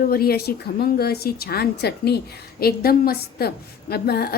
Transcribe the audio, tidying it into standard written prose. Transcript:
ही अशी खमंग अशी छान चटणी एकदम मस्त.